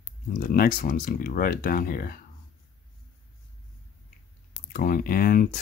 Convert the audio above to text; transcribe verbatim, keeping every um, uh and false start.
And the next one is gonna be right down here, going into